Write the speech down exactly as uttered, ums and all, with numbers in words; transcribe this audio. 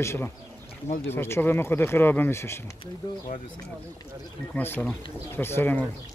İnşallah. Serçove من خود خراب میشه. Aleyküm selam. Selam.